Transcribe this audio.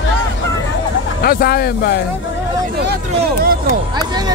No saben, va. Otro. Ahí viene.